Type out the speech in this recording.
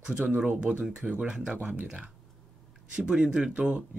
구전으로 모든 교육을 한다고 합니다. 히브리인들도